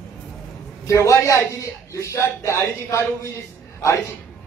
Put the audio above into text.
Tewali agiri yushadda aligikalubiriza.